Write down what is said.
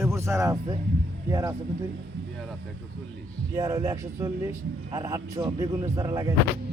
লেবুর চারা আছে, পেয়ারা আছে কত? পেয়ারা আছে 140। পেয়ারা হলো 140, আর 800 বেগুনের চারা লাগাইছে।